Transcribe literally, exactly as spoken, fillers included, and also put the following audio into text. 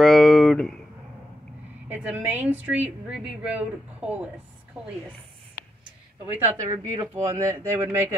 Road. It's a Main Street Ruby Road Coleus. Coleus. But we thought they were beautiful and that they would make a